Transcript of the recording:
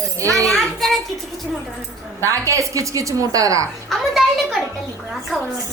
நான் தானே கிச்சு கிச்சு மூட்டை வந்து. ராகேஷ், கிச்சு கிச்சு மூட்டாரா? அம்மா, தள்ளி கொடு, தள்ளி கொடு. அக்கா ஒரு வாட்டி.